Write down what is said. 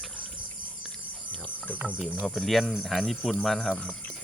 ครับ น้องบีมเขาไปเรียนอาหารญี่ปุ่นมานะครับ